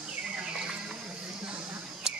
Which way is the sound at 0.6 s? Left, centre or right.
Centre.